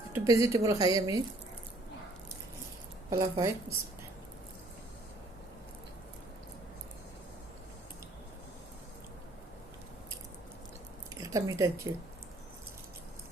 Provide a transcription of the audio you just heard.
একটু ভেজিটেবল খাই আমি, ভালা পাই। একটা মিট আছে।